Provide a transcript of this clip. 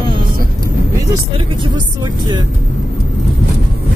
Видишь, смотри, какие высокие.